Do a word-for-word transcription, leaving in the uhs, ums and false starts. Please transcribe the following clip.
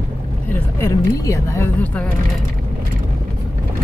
Eru, eru mý hérna, hefur þurft að vera með.